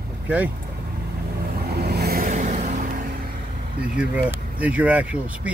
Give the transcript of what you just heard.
Okay. There's your actual speed.